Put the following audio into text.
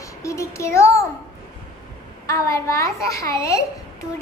இருக்கிறோம். அவர் வாசல்களில்.